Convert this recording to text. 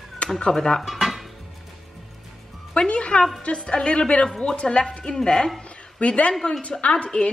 And cover that. When you have just a little bit of water left in there, we're then going to add in